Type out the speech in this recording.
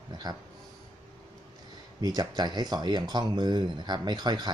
นะครับ มีจับจ่ายใช้สอยอย่างคล่องมือนะครับ ไม่ค่อยขาด